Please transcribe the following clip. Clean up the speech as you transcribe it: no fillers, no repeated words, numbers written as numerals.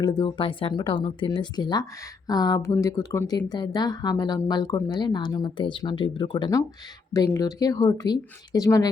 ಪಾಯಸ ಅಂದ್ಬಿಟ್ಟು ಅವನಿಗೆ ತಿನ್ನಿಸ್ಲಿಲ್ಲ. ಬೂಂದಿ ಕೂತ್ಕೊಂಡು ತಿಂತಾಯಿದ್ದ. ಆಮೇಲೆ ಅವ್ನು ಮಲ್ಕೊಂಡ್ಮೇಲೆ ನಾನು ಮತ್ತು ಯಜಮಾನ್ರು ಇಬ್ಬರು ಕೂಡ ಬೆಂಗಳೂರಿಗೆ ಹೊರಟ್ವಿ. ಯಜಮಾನ್ರು.